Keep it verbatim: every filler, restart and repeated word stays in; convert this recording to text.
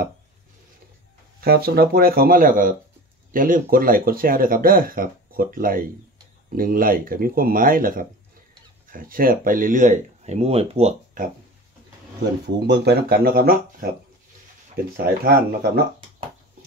ครับสำหรับผู้ใดเข้ามาแล้วก็อย่าลืมกดไลค์กดแชร์ด้วยครับเด้อครับกดไลค์ หนึ่งไลค์ก็มีความหมายแหละครับ แชร์ไปเรื่อยๆให้หมู่ให้พวกครับ เพื่อนฝูงเบิ่งไปนำกันเนาะครับเนาะครับ เป็นสายท่านเนาะครับเนาะ